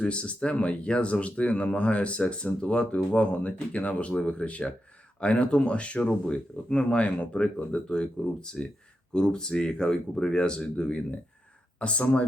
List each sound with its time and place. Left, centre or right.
0.0 s speech: left